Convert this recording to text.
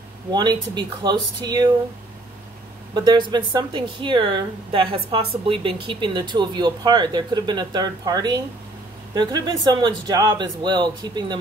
Wanting to be close to you. But there's been something here that has possibly been keeping the two of you apart. There could have been a third party. There could have been someone's job as well, keeping them